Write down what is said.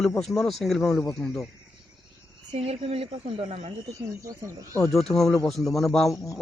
পছন্দ না single family পছন্দ? সিঙ্গেল ফ্যামিলি পছন্দ না, আমার যৌথ ফ্যামিলি পছন্দ। ও, যৌথ ফ্যামিলি পছন্দ, মানে বা।